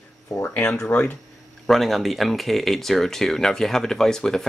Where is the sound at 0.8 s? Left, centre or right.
Left.